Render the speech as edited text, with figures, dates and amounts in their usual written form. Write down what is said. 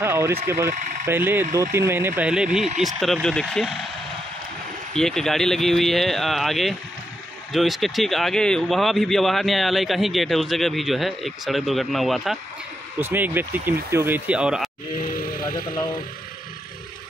और इसके पहले 2-3 महीने पहले भी इस तरफ जो देखिए ये एक गाड़ी लगी हुई है आगे, जो इसके ठीक आगे वहाँ भी व्यवहार न्यायालय का ही गेट है, उस जगह भी जो है एक सड़क दुर्घटना हुआ था, उसमें एक व्यक्ति की मृत्यु हो गई थी। और ये राजा तालाब।